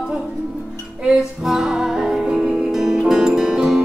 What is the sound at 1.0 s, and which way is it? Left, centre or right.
Music, centre.